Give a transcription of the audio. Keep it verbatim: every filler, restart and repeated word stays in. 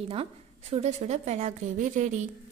சுட சுட Bela gravy ready.